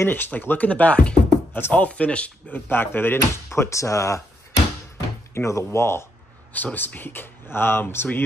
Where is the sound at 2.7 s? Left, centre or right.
Left.